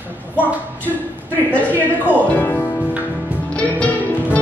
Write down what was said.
1, 2, 3, let's hear the chords.